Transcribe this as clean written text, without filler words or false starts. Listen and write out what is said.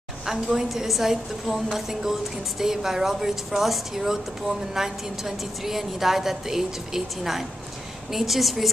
I'm going to recite the poem Nothing Gold Can Stay by Robert Frost. He wrote the poem in 1923 and he died at the age of 89. Nature's first